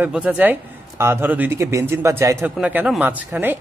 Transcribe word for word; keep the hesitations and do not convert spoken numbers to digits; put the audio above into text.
বোঝা যায়? ধরো দুই দিকে বেনজিন বা যাই থাকুক না কেন, মাঝখানে।